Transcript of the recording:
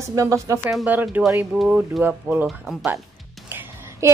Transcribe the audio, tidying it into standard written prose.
19 November 2024. Ya,